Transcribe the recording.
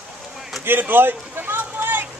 Go get it, Blake. Come on, Blake.